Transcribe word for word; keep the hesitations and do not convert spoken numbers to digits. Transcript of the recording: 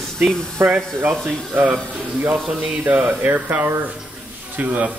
Steam press. It also uh, we also need uh, air power to uh,